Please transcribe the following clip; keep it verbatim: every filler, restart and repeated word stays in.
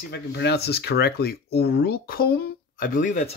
See if I can pronounce this correctly. Ourokhome? I believe that's